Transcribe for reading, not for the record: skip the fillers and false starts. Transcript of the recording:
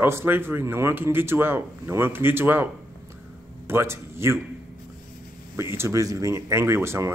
Self-slavery, no one can get you out. No one can get you out but you. But you're too busy being angry with someone.